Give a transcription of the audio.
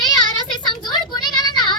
असे समजून गुन्हेगारांना.